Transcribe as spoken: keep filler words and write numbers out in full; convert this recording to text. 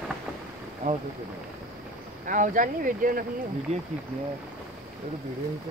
आउँछ त्यो। आउँछ नि भिडियो नखिच्ने। भिडियो खिच्ने, एउटा भिडियो।